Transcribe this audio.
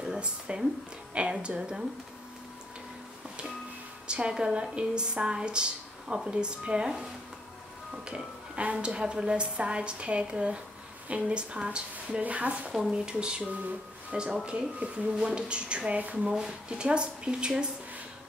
The same Air Jordan. Okay, check the inside of this pair. Okay, and have the side tag in this part. Really hard for me to show you. That's okay. If you want to track more details, pictures.